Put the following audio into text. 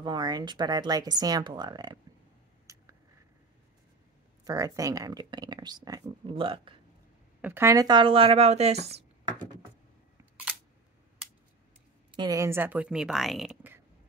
Orange, but I'd like a sample of it for a thing I'm doing. Or look, I've kind of thought a lot about this. It ends up with me buying ink.